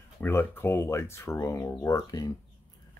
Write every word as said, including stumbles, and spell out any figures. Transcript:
We like cold lights for when we're working.